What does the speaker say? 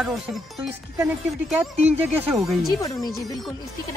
Road से भी। तो इसकी कनेक्टिविटी क्या है, 3 जगह से हो गई जी बडूनी जी, बिल्कुल इसकी।